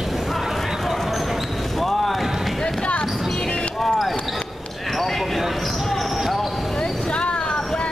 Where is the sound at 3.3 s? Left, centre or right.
Left.